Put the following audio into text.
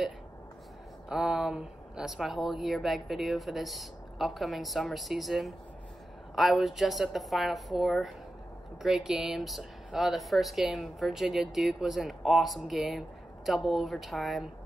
That's my whole Gearbag video for this upcoming summer season. I was just at the Final Four. Great games. The first game, Virginia Duke, was an awesome game. Double overtime.